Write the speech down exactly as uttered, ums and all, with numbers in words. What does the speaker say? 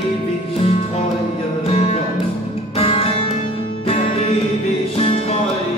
Ewig treue Gott, der ewig treue.